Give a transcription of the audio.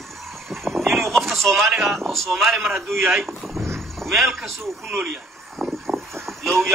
Inuu qofka Soomaaliga oo Soomaali mar hadduu yahay, meel kasta uu ku nool yahay.